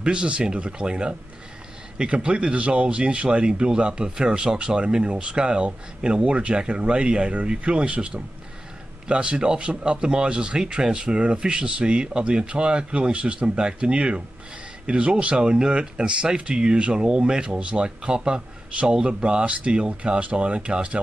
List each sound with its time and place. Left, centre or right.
0.0 s a man's voice: right